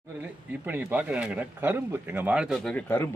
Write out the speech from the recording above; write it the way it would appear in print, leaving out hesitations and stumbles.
இப்போ நீங்கள் பார்க்குற என்ன கேட்டால் கரும்பு. எங்கள் மாநிலத்தில் கரும்பு.